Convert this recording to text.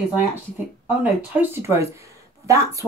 Is I actually think, oh no, Toasted Rose. That's